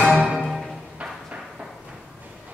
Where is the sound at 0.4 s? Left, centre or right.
Centre.